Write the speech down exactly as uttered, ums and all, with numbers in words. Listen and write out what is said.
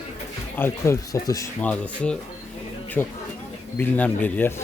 Alkol satış mağazası, çok bilinen bir yer.